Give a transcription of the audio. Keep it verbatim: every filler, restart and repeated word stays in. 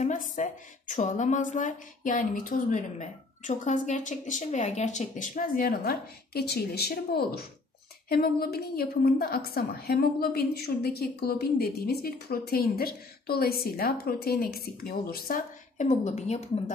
Gerçekleşmezse çoğalamazlar. Yani mitoz bölünme çok az gerçekleşir veya gerçekleşmez, yaralar geç iyileşir, bu olur. Hemoglobinin yapımında aksama. Hemoglobin şuradaki globin dediğimiz bir proteindir. Dolayısıyla protein eksikliği olursa hemoglobin yapımında